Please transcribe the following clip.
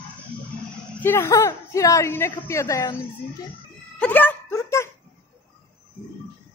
Firar, firar yine kapıya dayandı bizimki. Hadi gel Doruk gel.